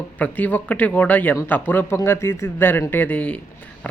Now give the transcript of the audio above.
ప్రతి ఒక్కటి కూడా ఎంత అపురూపంగా తీర్చిదిద్దారంటే అది.